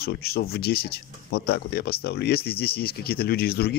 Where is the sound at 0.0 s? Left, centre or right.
Left.